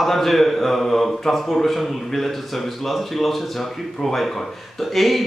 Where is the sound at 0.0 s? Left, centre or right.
Centre.